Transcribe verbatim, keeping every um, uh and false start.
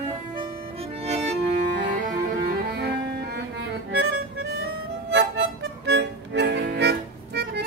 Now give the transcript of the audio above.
(no speech)